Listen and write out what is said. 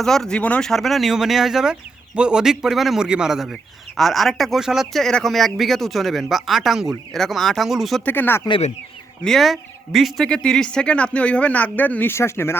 জ্বর জীবনেও সারবে না, নিউমোনিয়া হয়ে যাবে, অধিক পরিমাণে মুরগি মারা যাবে। আর আরেকটা কৌশল হচ্ছে, এরকম 1 বিঘত উঁচু নেবেন বা 8 আঙ্গুল, এরকম 8 আঙ্গুল উঁচুর থেকে নাক নেবেন, নিয়ে 20 থেকে 30 সেকেন্ড আপনি ওইভাবে নাক দিয়ে নিঃশ্বাস নেবেন।